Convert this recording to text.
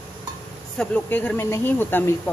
सब लोग के घर में नहीं होता मिल्क।